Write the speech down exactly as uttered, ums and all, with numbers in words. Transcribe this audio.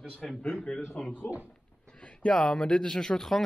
Dit is geen bunker, dit is gewoon een grot. Ja, maar dit is een soort gang.